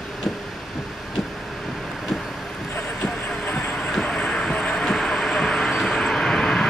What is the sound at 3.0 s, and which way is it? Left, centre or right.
Train, centre.